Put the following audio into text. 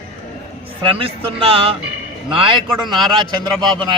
శ్రమిస్తున్న నాయకుడు నారా చంద్రబాబు నాయుడు.